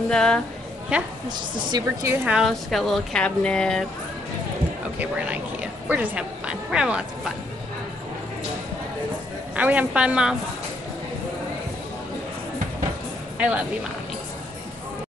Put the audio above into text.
Yeah, it's just a super cute house. Got a little cabinet. Okay, we're in IKEA. We're just having fun. We're having lots of fun. Are we having fun, Mom? I love you, Mommy.